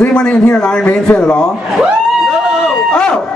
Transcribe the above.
Anyone in here an Iron Maiden fan at all? Oh!